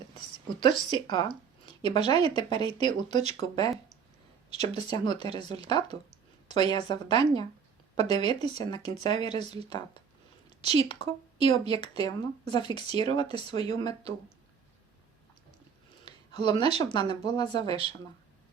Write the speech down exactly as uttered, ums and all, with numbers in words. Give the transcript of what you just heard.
У точці А і бажаєте перейти у точку Б, щоб досягнути результату, твоє завдання – подивитися на кінцевий результат. Чітко і об'єктивно зафіксувати свою мету. Головне, щоб вона не була завишена.